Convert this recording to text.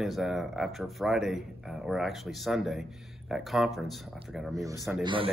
Is after Friday, or actually Sunday, at conference, I forgot our meeting was Sunday, Monday.